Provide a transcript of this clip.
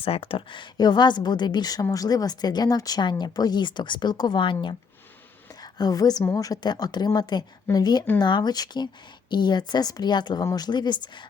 Сектор, і у вас буде більше можливостей для навчання, поїздок, спілкування. Ви зможете отримати нові навички, і це сприятлива можливість.